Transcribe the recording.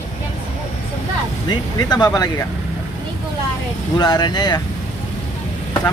Jam 11. Ini tambah apa lagi, Kak? Ini gula aren. Gula arennya ya.